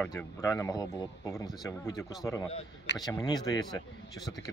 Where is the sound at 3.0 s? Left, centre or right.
Centre.